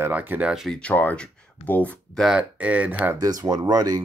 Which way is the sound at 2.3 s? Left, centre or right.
Centre.